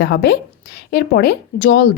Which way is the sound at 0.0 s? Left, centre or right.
Left.